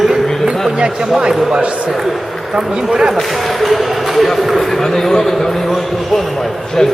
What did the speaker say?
Він поняття має, ваш син. Там їм треба таке. Вони його телефон немає.